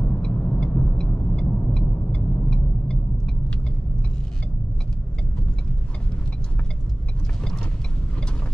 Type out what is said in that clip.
(no speech)